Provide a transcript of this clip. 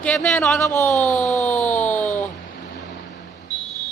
เกมแน่นอนครับโอ้